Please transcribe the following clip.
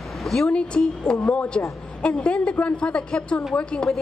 Unity, umoja. And then the grandfather kept on working with